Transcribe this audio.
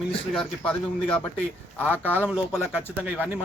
Minister గారికి పదవి ఉంది కాబట్టి ఆ కాలం లోపల ఖచ్చితంగా ఇవన్నీ.